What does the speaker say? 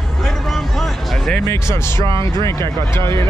Like a rum punch. And they make some strong drink, I can tell you.